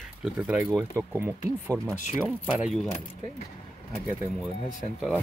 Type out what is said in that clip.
Yo te traigo esto como información para ayudarte a que te mudes al centro de la